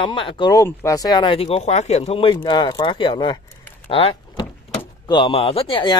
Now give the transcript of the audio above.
Mạ chrome và xe này thì có khóa khiển thông minh, khóa khiển này. Đấy. Cửa mở rất nhẹ nhàng.